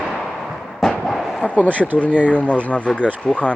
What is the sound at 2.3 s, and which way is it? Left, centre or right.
Speech, left.